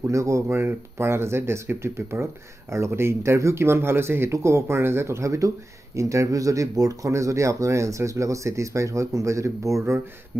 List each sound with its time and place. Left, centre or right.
0.1 s speech: right
7.1 s speech: right